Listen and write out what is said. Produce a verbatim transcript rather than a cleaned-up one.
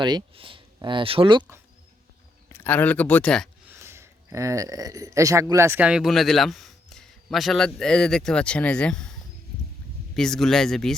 Sorry, সলুক আর হলো বৈথা। এই শাকগুলো আজকে আমি বুনে দিলাম মাশাআল্লাহ। এই যে দেখতে পাচ্ছেন, এই যে বীজগুলো, এই যে বীজ।